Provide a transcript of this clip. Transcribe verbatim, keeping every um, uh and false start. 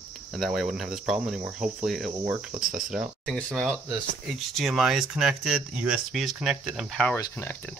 And that way I wouldn't have this problem anymore. Hopefully it will work. Let's test it out. Testing this out, this H D M I is connected, U S B is connected, and power is connected.